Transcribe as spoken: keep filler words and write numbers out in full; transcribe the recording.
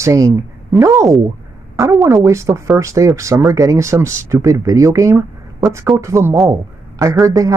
Saying, "No! I don't want to waste the first day of summer getting some stupid video game. Let's go to the mall. I heard they have